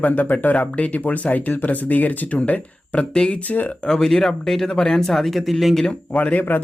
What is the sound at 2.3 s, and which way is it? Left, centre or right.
Speech, left.